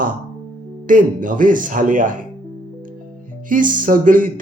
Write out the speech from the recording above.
ते नवे झाले आहे. ही सगळी.